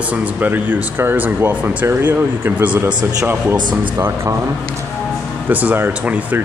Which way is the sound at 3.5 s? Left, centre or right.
Right.